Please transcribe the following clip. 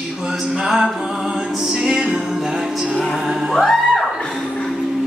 She was my once in a lifetime.